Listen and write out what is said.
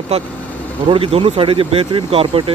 तक रोड की दोनों साइड जो बेहतरीन कारपेट है।